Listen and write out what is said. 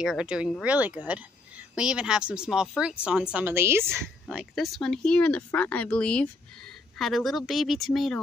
Here are doing really good. We even have some small fruits on some of these, like this one here in the front, I believe, had a little baby tomato.